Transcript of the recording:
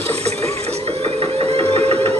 (no speech)